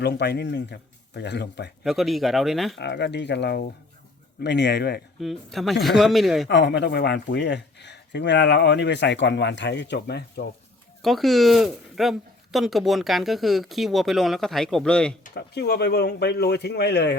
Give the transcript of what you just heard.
ลงไปนิดนึงครับประหยัดลงไป แล้วก็ดีกับเราด้วยนะ ก็ดีกับเราไม่เหนื่อยด้วย ทำไมถึงว่าไม่เหนื่อย เอาไม่ต้องไปหว่านปุ๋ยเลยถึงเวลาเราเอานี่ไปใส่ก่อนหว่านไถจบไหมจบ ก็คือเริ่มต้นกระบวนการก็คือขี้วัวไปลงแล้วก็ไถกลบเลย ครับขี้วัวไปลงไปโรยทิ้งไว้เลย